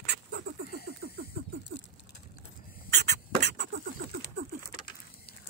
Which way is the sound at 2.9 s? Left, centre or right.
Right.